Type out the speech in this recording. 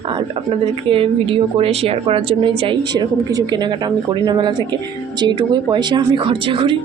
আর আপনাদেরকে ভিডিও করে শেয়ার করার জন্যই যাই, সেরকম কিছু কেনাকাটা আমি করি না মেলা থেকে, যেইটুকুই পয়সা আমি খরচা করি।